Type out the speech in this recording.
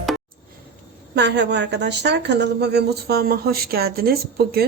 Merhaba arkadaşlar, kanalıma ve mutfağıma hoş geldiniz. Bugün